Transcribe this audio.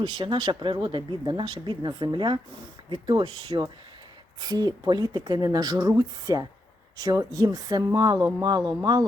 Що наша природа бідна, наша бідна земля від того, що ці політики не нажруться, що їм все мало, мало, мало.